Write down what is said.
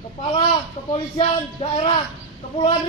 Kepala Kepolisian Daerah Kepulauan.